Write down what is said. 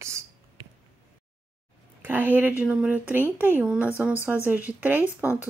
Carreira de número 31, nós vamos fazer de 3 pontos.